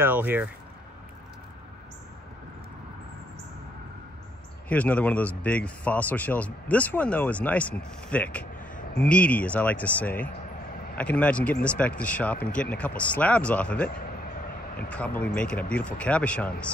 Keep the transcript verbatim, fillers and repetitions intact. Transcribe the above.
Shell here. Here's another one of those big fossil shells. This one though is nice and thick, meaty as I like to say. I can imagine getting this back to the shop and getting a couple slabs off of it and probably making a beautiful cabochon.